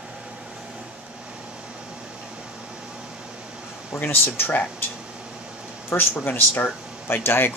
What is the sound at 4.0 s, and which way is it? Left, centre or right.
Speech, left.